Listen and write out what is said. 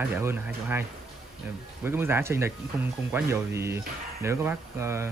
Rẻ hơn là 2,2 triệu. Với cái mức giá chênh lệch cũng không quá nhiều thì nếu các bác.